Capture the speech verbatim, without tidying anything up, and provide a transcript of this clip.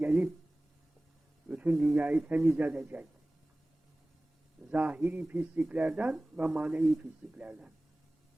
Gelip bütün dünyayı temiz edecek. Zahiri pisliklerden ve manevi pisliklerden.